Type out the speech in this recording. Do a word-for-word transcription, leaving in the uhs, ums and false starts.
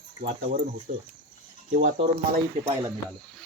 वातावरण होतं, ते वातावरण मला इथे पाहायला मिळालं.